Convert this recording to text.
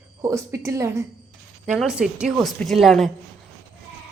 ഹോസ്പിറ്റലിലാണ്. ഞങ്ങൾ സിറ്റി ഹോസ്പിറ്റലിലാണ്.